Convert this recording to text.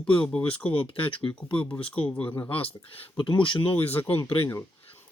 Купи обов'язково аптечку і купи обов'язково вогнегасник, бо тому що новий закон прийняли.